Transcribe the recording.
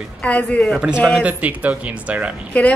Así de, pero principalmente TikTok, Instagram.